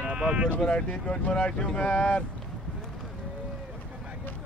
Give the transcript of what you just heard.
Good variety, good variety, Umair.